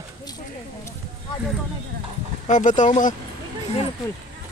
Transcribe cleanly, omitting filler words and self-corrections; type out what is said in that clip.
आप बताओ माँ। बिल्कुल।